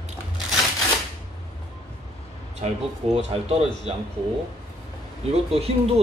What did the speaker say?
잘 붙고 잘 떨어지지 않고, 이것도 힘도